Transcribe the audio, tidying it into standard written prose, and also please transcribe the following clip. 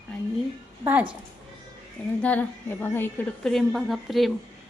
आणि भाज्या. तर धरा, हे बघा इकडं प्रेम बघा, प्रेम.